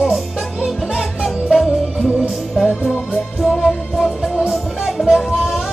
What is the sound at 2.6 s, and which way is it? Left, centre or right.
Music, left.